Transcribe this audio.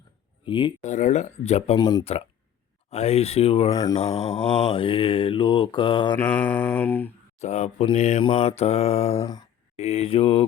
ಈ ಸರಳ ಜಪಮಂತ್ರ. ಐ ಶಿವರ್ಣಾಯ ಲೋಕಾನಾಂ ಸ್ಥಾಪನೆ ಮಾತಾ ತೇಜೋ.